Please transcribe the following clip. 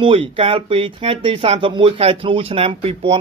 1 កាលពីថ្ងៃទី31ខែធ្នូឆ្នាំ